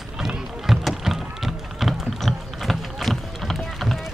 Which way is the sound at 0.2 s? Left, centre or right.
Centre.